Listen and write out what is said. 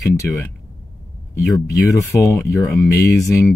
Can do it. You're beautiful. You're amazing.